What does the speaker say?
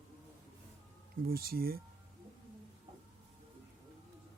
বসিয়ে।